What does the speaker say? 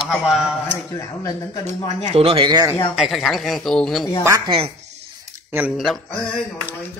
Không à. Chú đảo lên đến coi Doraemon nha. Tôi nói thiệt ha, ai khắc thẳng ha, tôi một bát ha. Nhanh lắm. Ê, ngồi ngồi.